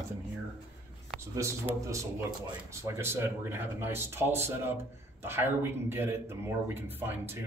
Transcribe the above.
Nothing here. So this is what this will look like. So like I said, we're gonna have a nice tall setup. The higher we can get it, the more we can fine tune.